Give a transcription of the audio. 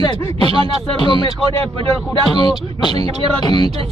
Que van a ser los mejores, pero el jurado, no sé qué mierda dijiste.